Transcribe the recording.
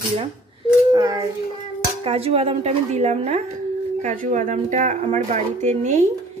দিলাম। আর কাজু বাদামটা আমি দিলাম না, কাজু বাদামটা আমার বাড়িতে নেই।